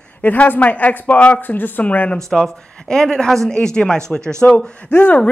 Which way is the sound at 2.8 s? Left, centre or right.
Centre.